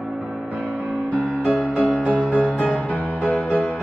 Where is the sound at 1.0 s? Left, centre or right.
Left.